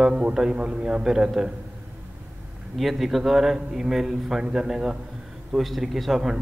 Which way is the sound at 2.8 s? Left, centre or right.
Centre.